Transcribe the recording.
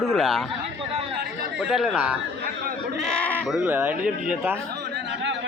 బుడుగులా? పొట్టాలేనా? బుడుగులా? ఎట్లా చెప్తే చేత?